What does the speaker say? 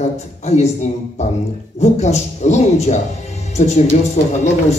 A jest nim pan Łukasz Rundzia, Przedsiębiorstwo Handlowe.